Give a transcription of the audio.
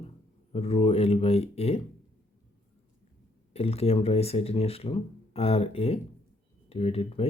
Rho L by A, এলকে আমরা এই সাইডে নিয়ে আসলাম, R A divided by.